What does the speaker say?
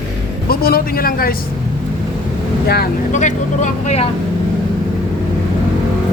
Bubunutin nyo lang guys. Yan. Ito guys, tuturuan ko kaya.